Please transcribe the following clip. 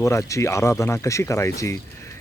आराधना कशी करायची?